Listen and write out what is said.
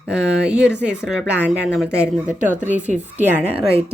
ഈ ഒരു സൈസിലുള്ള പ്ലാന്റാണ് നമ്മൾ തരുന്നത് കേട്ടോ. 350 ആണ് റേറ്റ്.